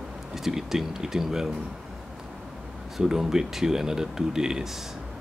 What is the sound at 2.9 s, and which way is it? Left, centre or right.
Speech, centre.